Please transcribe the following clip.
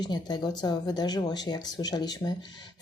Tego, co wydarzyło się, jak słyszeliśmy,